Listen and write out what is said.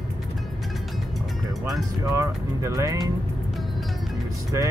Okay, once you are in the lane, you stay.